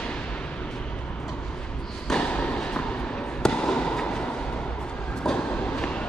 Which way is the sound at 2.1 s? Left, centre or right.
Left.